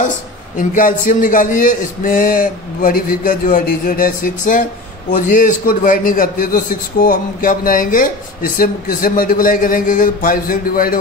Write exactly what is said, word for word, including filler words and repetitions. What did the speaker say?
इनका L C M निकालिए, इसमें बड़ी फिगर जो है डिजिट है सिक्स है और ये इसको डिवाइड नहीं करते तो सिक्स को हम क्या बनाएंगे, इससे किससे मल्टीप्लाई करेंगे, अगर फाइव से डिवाइड।